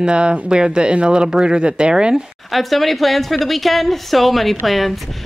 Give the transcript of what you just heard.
In the little brooder that they're in. I have so many plans for the weekend, so many plans.